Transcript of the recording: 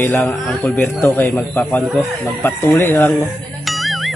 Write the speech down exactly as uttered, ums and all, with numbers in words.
Lang Uncle Berto kay magpakuan ko, magpatuli na lang ko.